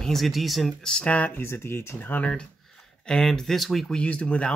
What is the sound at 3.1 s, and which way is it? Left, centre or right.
Speech, centre.